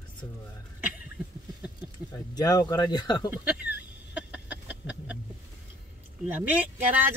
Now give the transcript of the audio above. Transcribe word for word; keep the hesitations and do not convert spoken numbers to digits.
So, uh, Radyaw, karadyaw. Lami, karaja.